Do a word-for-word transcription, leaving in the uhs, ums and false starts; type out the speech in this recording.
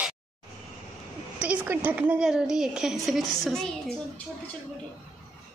तो इसको ढकना जरूरी है क्या? ऐसे भी तो सो सकती है। छोटे छोटे।